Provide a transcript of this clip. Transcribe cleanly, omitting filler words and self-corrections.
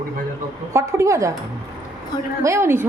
ফটফটি ভাজা ভাইয়া বানিয়েছো?